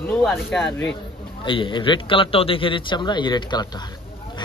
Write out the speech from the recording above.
Blue আর একটা red. এই যে রেড কালারটাও দেখিয়ে দিচ্ছি আমরা, এই রেড কালারটা।